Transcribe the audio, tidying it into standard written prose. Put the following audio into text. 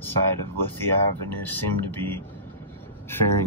Side of Lithia Avenue seem to be faring.